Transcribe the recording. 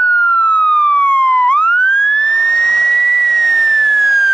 (no speech)